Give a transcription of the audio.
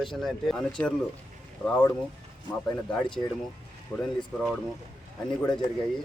అయితే అనుచరులు రావడము, మా పైన దాడి చేయడము, కొడని తీసుకురావడము అన్నీ కూడా జరిగాయి.